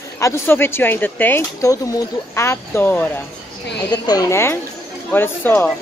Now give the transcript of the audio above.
A do sorvetinho ainda tem, que todo mundo adora. Sim. Ainda tem, né? Olha só.